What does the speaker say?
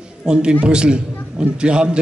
Und in Brüssel. Und wir haben